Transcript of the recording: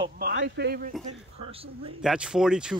My favorite thing personally. That's 42